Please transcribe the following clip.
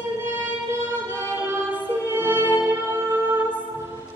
El reino de los cielos.